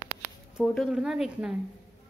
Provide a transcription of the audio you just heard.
Photo थोड़ा ना देखना है।